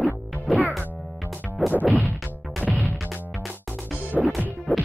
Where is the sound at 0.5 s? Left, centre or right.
Centre.